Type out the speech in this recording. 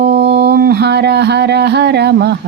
ఓం హర హర హర.